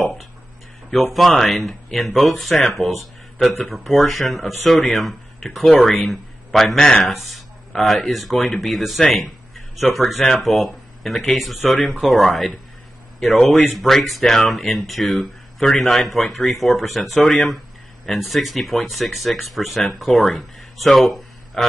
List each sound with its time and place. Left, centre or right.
0.0 s a sound: centre
0.8 s speech: centre
5.7 s speech: centre
5.9 s a man's voice: centre
6.8 s speech: centre
7.1 s speech: centre
13.7 s speech: centre